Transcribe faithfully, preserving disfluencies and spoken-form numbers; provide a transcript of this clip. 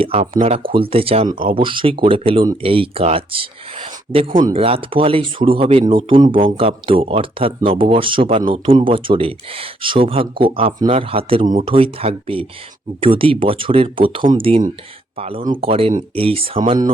আপনারা খুলতে চান, অবশ্যই করে ফেলুন এই কাজ। দেখুন, রাত পোহালেই শুরু হবে নতুন বঙ্গাব্দ, অর্থাৎ নববর্ষ বা নতুন বছরে সৌভাগ্য আপনার হাতের মুঠোয় থাকবে যদি বছরের প্রথম দিন পালন করেন এই সামান্য।